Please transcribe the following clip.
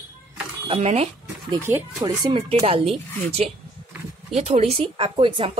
अब मैंने देखिए थोड़ी सी मिट्टी डाल दी नीचे। ये थोड़ी सी आपको एग्जाम्पल।